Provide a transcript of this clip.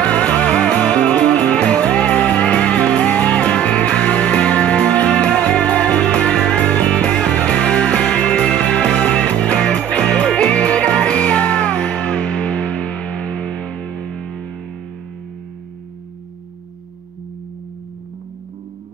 Y daría.